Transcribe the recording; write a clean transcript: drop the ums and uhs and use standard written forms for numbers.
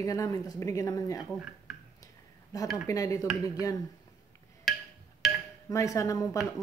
Namin, tapos binigyan naman niya ako. Lahat ng Pinay dito binigyan. May sana mong.